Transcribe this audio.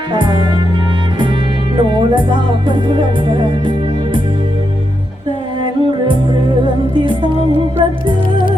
หนูและก็เพื่อนๆนะ แสงเรืองเรืองที่ส่องประเทื